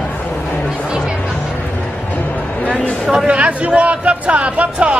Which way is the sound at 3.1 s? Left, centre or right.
Right.